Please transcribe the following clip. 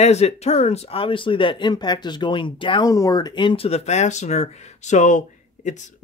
As it turns, obviously that impact is going downward into the fastener, so it's